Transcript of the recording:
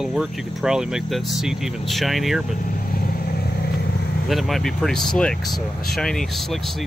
Work, you could probably make that seat even shinier, but then it might be pretty slick. So a shiny, slick seat.